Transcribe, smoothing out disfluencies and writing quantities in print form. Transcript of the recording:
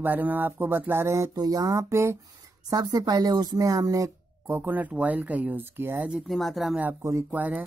बारे में हम आपको बतला रहे हैं। तो यहाँ पे सबसे पहले उसमें हमने कोकोनट ऑयल का यूज़ किया है, जितनी मात्रा में आपको रिक्वायर है।